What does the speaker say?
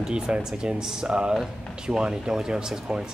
Defense against Kewanee, he only gave up 6 points.